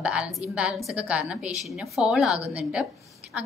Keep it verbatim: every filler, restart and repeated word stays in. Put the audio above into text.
Balance imbalance ഒക്കെ കാരണം പേഷ്യൻറ്റിന് fall ആകുന്നുണ്ട്.